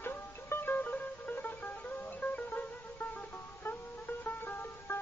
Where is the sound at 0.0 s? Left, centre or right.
Left.